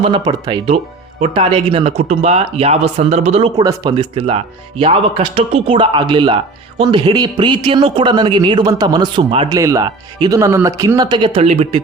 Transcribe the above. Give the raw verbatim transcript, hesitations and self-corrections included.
ಪಡ್ತಾ ಇದ್ರು. ಒಟ್ಟಾರೆಯಾಗಿ ನನ್ನ ಕುಟುಂಬ ಯಾವ ಸಂದರ್ಭದಲ್ಲೂ ಕೂಡ ಸ್ಪಂದಿಸಲಿಲ್ಲ, ಯಾವ ಕಷ್ಟಕ್ಕೂ ಕೂಡ ಆಗಲಿಲ್ಲ, ಒಂದು ಹಿಡಿ ಪ್ರೀತಿಯನ್ನು ಕೂಡ ನನಗೆ ನೀಡುವಂಥ ಮನಸ್ಸು ಮಾಡಲೇ ಇಲ್ಲ. ಇದು ನನ್ನನ್ನು ಖಿನ್ನತೆಗೆ ತಳ್ಳಿಬಿಟ್ಟಿತ್ತು.